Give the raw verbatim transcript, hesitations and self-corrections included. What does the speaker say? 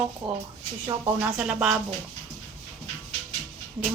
Ko, si Siopaw nasa lababo. Hindi.